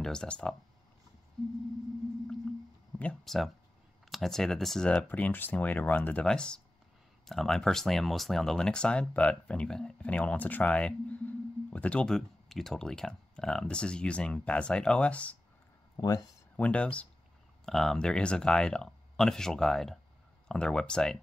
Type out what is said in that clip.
Windows desktop. Yeah, so I'd say that this is a pretty interesting way to run the device. I personally am mostly on the Linux side, but if anyone wants to try with the dual boot, you totally can. This is using Bazzite OS with Windows. There is a guide, unofficial guide, on their website.